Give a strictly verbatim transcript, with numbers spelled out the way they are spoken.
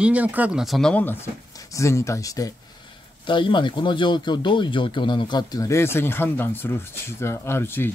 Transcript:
人間の科学なんてそんなもんなんですよ。自然に対して。だから今ね、この状況、どういう状況なのかっていうのは冷静に判断する必要があるし。